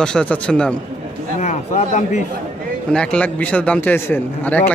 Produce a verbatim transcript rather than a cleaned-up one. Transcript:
দশ হাজার চাচ্ছেন দাম? না, দাম বিশ। মানে এক লাখ বিশ হাজার দাম চাইছেন আর এক লাখ।